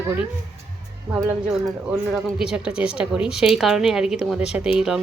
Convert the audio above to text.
করি। ভাবলাম যে অন্যরকম কিছু একটা চেষ্টা করি, সেই কারণে আর কি তোমাদের সাথে এই।